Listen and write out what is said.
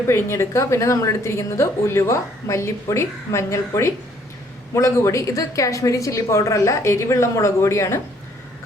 പിഴിഞ്ഞെടുക്കുക. പിന്നെ നമ്മളെടുത്തിരിക്കുന്നത് ഉലുവ, മല്ലിപ്പൊടി, മഞ്ഞൾപ്പൊടി, മുളക് പൊടി. ഇത് കാശ്മീരി ചില്ലി പൗഡർ അല്ല, എരിവുള്ള മുളക് പൊടിയാണ്.